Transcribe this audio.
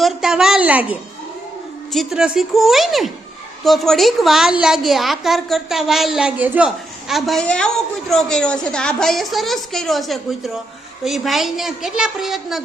દોરતા વાર લાગે. ચિત્ર શીખવું હોય ને તો થોડીક વાર લાગે, આકાર કરતા વાર લાગે. જો આ ભાઈએ આવો કૂતરો કર્યો છે, તો આ ભાઈએ સરસ કર્યો છે કૂતરો. તો એ ભાઈને કેટલા પ્રયત્ન.